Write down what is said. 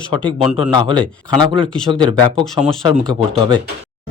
সঠিক বন্টন না হলে খানাকুলের কৃষকদের ব্যাপক সমস্যার মুখে পড়তে হবে।